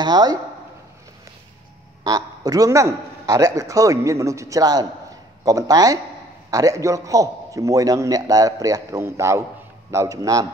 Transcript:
ហើយអារឿងហ្នឹងអារក្សវាឃើញមានមនុស្សជាច្រើនក៏ប៉ុន្តែអារក្សយល់ខុសជាមួយនឹងអ្នកដែលព្រះទ្រង់ដៅចំណាំ។